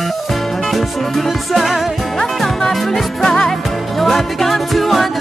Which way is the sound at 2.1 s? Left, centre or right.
Centre.